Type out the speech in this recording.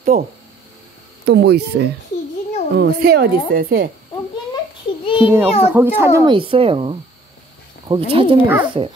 또 뭐 있어요? 기린이 없는데? 새 어디 있어요? 새. 여기는 기린이 기린이 없어. 거기 찾으면 있어요. 거기 찾으면 있어요.